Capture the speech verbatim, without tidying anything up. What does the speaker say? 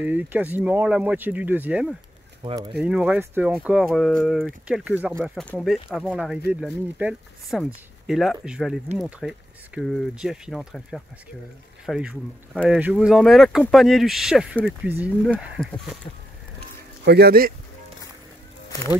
Et quasiment la moitié du deuxième. Ouais, ouais. Et il nous reste encore euh, quelques arbres à faire tomber avant l'arrivée de la mini-pelle samedi. Et là, je vais aller vous montrer ce que Jeff il est en train de faire parce que fallait que je vous le montre. Allez, je vous emmène accompagné du chef de cuisine. Regardez.